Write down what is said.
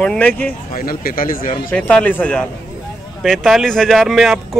छोड़ने की? फाइनल 45,000 में। 45,000। 45,000 में आपको।